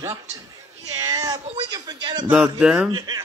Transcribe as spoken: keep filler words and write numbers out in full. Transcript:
Up to me. Yeah, but we can forget about, about them.